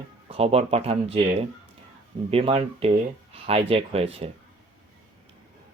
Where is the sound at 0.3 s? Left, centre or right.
Right.